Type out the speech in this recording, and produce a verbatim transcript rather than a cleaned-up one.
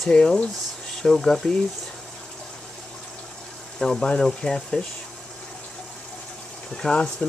Tails, show guppies, albino catfish, Plecostomus.